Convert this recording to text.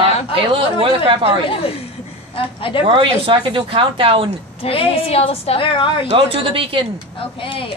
Ayla, where the crap are you? Where are you? So I can do countdown. Can you see all the stuff? Where are you? Go to the beacon. Okay.